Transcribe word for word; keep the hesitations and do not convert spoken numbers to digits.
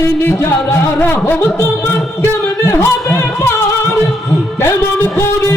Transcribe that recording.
যারা রহম তোমার কেমনে হবে পার, কেমন করে।